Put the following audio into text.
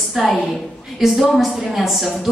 Стаи. Из дома стремятся в дом.